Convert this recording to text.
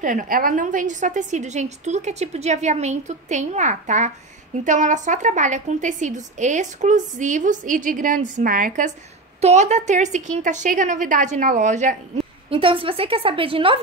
Ela não vende só tecido, gente. Tudo que é tipo de aviamento tem lá, tá? Então, ela só trabalha com tecidos exclusivos e de grandes marcas. Toda terça e quinta chega novidade na loja. Então, se você quer saber de novidade,